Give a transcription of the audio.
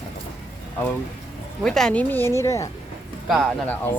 เอา อุ้ยแต่อันนี้มีอันนี้ด้วยอ่ะ ก็นั่นแหละเอา